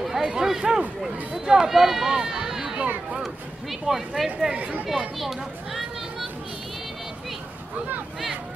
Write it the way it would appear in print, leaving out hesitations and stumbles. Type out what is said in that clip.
Hey, 2-2. Good job, buddy. You go to first. 2-4, same thing. 2-4. Come on now.